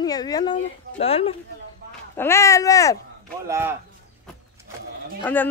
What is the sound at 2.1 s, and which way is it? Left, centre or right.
Speech, centre.